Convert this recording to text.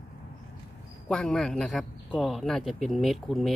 กว้างมากนะครับ ก็น่าจะเป็นเมตรคูณเมตร